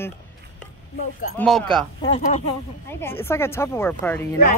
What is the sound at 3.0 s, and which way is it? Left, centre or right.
Speech, centre.